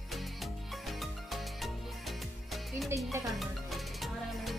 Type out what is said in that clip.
പിന്നെ എന്റെ കണ്ണാണ്. ആരാണ്?